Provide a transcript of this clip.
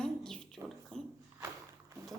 Gift കൊടുക്കും. ഇത്.